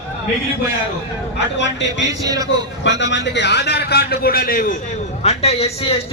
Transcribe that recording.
మిగిలిపోయారు. అటువంటి బీసీలకు కొంతమందికి ఆధార్ కార్డులు కూడా లేవు. అంటే ఎస్సీ ఎస్టీ.